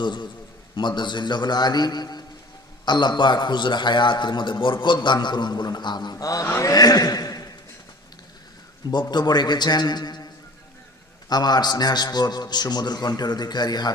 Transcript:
মাদ্দাজিল্লাহুল আলী, আল্লাহ পাক হুজুর হায়াতের মধ্যে বরকত দান করুন, বলুন আমিন। বক্তব্য রেখেছেন আমার স্নেহাস্পদ সুমধুর কণ্ঠের অধিকারী।